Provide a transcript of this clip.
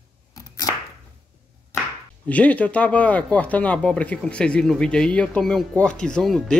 Gente, eu tava cortando a abóbora aqui, como vocês viram no vídeo aí, eu tomei um cortezão no dedo.